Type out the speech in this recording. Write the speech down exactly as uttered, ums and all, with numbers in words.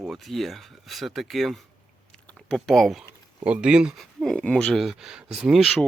От є. Все-таки попав один, ну, може, змішував.